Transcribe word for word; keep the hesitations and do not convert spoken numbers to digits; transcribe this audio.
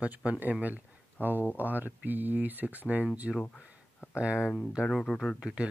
پچپن M L او R P E six nine zero and دا نو total detail.